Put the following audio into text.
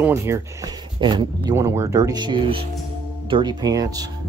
On here, and you want to wear dirty shoes, dirty pants.